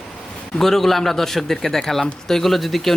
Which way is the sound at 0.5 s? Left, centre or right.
Centre.